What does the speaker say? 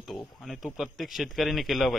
होतो आणि तो प्रत्येक शेतकऱ्याने केला पाहिजे.